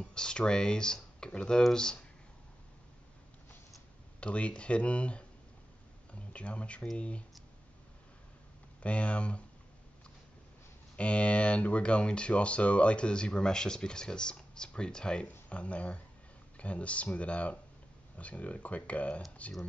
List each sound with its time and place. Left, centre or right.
0.0 s speech: left
4.2 s speech: left
8.8 s speech: left
11.0 s speech: left
15.5 s speech: left